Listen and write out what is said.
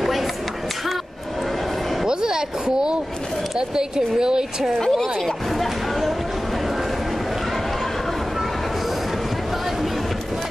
Wasn't that cool? That they can really turn on.